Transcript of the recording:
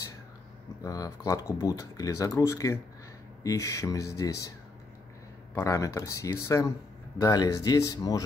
Вкладку Boot или загрузки. Ищем здесь параметр CSM. Далее здесь можем